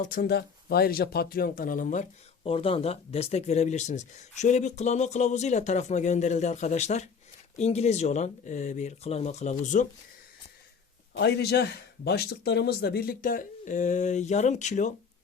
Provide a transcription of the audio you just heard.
Altında ve ayrıca Patreon kanalım var. Oradan da destek verebilirsiniz. Şöyle bir kullanma kılavuzuyla tarafıma gönderildi arkadaşlar. İngilizce olan bir kullanma kılavuzu. Ayrıca başlıklarımızla birlikte yarım kilo.